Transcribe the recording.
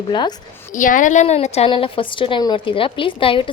Blogs. ಯಾರೆಲ್ಲ ನನ್ನ ಚಾನಲ್ನ ಫಸ್ಟ್ ಟೈಮ್ ನೋಡ್ತಿದ್ದೀರಾ, ಪ್ಲೀಸ್ ದಯವಿಟ್ಟು.